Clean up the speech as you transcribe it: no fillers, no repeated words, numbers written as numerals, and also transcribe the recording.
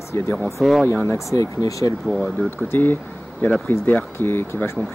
Il y a des renforts, il y a un accès avec une échelle pour de l'autre côté, il y a la prise d'air qui est vachement plus